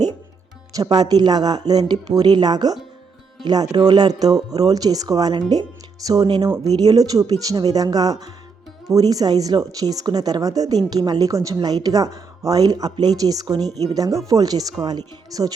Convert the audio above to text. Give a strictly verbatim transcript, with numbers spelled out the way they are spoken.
చపాతీలాగా లేదంటే పూరీలాగా ఇలా రోలర్తో రోల్ చేసుకోవాలండి. సో నేను వీడియోలో చూపించిన విధంగా పూరీ సైజులో చేసుకున్న తర్వాత దీనికి మళ్ళీ కొంచెం లైట్గా ఆయిల్ అప్లై చేసుకొని ఈ విధంగా ఫోల్డ్ చేసుకోవాలి. సో.